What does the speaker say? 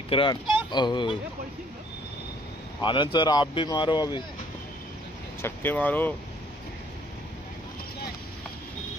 Run. आनंद sir, आप भी मारो अभी, छक्के मारो.